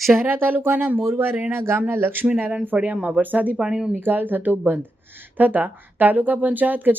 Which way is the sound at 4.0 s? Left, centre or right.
Right.